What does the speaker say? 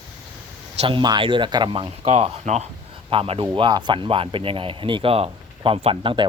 ช่างไม้ด้วยนะกระมังก็เนาะพามาดูว่าฝันหวานเป็นยังไง นี่ก็ความฝันตั้งแต่